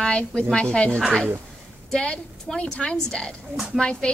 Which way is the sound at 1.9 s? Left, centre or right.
Centre.